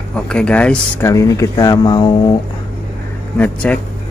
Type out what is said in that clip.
Oke guys, kali ini kita mau ngecek.